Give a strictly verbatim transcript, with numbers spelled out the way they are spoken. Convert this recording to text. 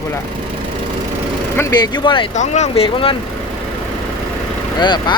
พุ่นละ มันเบรกอยู่บ่ได้ต้องลองเบรกบ่เงิน เออไป